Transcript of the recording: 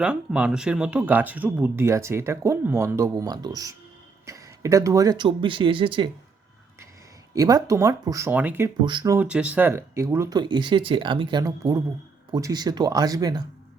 মানুষের মতো গাছেরও বুদ্ধি আছে, এটা কোন মন্দোপমা দোষ। এটা 2024-এ এসেছে। এবার তোমার প্রশ্ন, অনেকের প্রশ্ন হচ্ছে স্যার এগুলো তো এসেছে, আমি কেন পড়ব, 25-এ তো আসবে না।